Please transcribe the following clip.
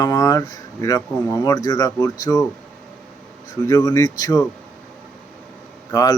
আমার এরকম অমর্যাদা করছো, সুযোগ নিচ্ছ, কাল।